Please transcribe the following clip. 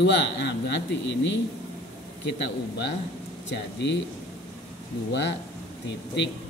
Nah, berarti ini kita ubah jadi 2 titik.